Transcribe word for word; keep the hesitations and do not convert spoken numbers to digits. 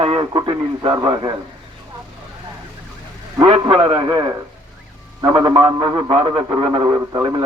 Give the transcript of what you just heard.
கூட்டணியின் சார்பாக வேட்பாளராக நமது மாண்புமிகு பாரத பிரதமர் அவர் தலைமையில்.